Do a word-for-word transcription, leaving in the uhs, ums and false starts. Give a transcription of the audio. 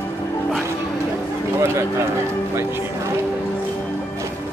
How about that uh, light chamber?